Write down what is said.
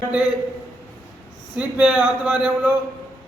CPI ఆధ్వర్యంలో.